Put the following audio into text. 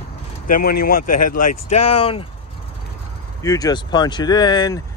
Then when you want the headlights down, you just punch it in.